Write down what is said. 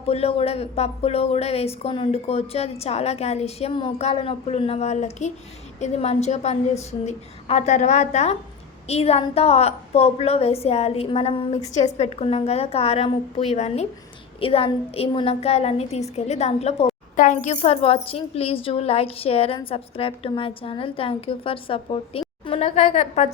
పప్పులో కూడా వేసుకొని వండుకోవచ్చు. అది చాలా కాల్షియం. మోకాళ్ళ నొప్పులు ఉన్న వాళ్ళకి ఇది మంచిగా పనిచేస్తుంది. ఆ తర్వాత ఇదంతా పోపులో వేసేయాలి. మనం మిక్స్ చేసి పెట్టుకున్నాం కదా కారం, ఉప్పు ఇవన్నీ, ఈ మునక్కాయలన్నీ తీసుకెళ్ళి దాంట్లో పోపు. Thank you for watching. Please do like, share and subscribe to my channel. Thank you for supporting. మునక్కాయ.